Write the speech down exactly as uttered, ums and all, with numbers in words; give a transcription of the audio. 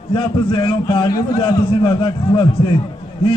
Я биз эълон карда буд, я бизи мардак хуб.